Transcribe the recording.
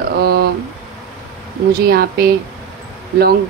मुझे यहाँ पे लॉन्ग।